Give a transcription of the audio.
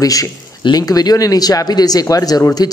વિશે. લિંક વિડીયોની નીચે આપી દઈશ, એકવાર જરૂરથી.